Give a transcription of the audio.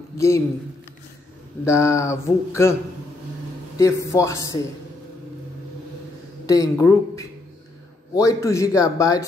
Game da Vulcan T-Force Team Group, 8 GB.